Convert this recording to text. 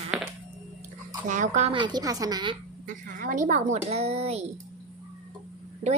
แล้วก็มาที่ภาชนะนะคะ วันนี้บอกหมดเลย ด้วย